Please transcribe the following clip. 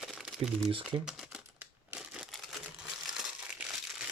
Підвіски.